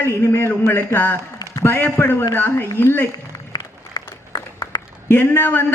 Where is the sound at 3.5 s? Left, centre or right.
Left.